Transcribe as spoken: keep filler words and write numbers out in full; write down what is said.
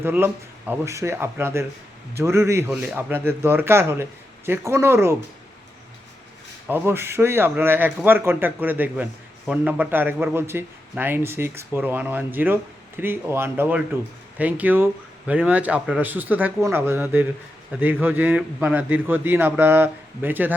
ধরলাম। অবশ্যই আপনাদের জরুরি হলে, আপনাদের দরকার হলে যে কোনো রোগ, অবশ্যই আপনারা একবার কন্ট্যাক্ট করে দেখবেন। ফোন নাম্বারটা আরেকবার বলছি, nine six four one one zero three one double two. Thank you very much. আপনারা সুস্থ থাকুন, আপনাদের দীর্ঘ মানে দীর্ঘদিন আপনারা বেঁচে থাকুন।